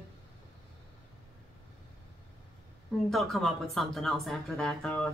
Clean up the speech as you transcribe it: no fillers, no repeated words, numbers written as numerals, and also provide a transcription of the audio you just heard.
They'll come up with something else after that, though.